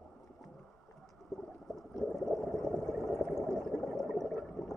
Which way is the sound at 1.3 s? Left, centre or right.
Centre.